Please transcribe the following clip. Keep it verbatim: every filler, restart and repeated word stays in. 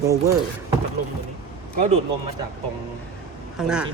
Blower พัดลมตัวนี้ ก็ดูดลมมาจากตรง ข้างหน้า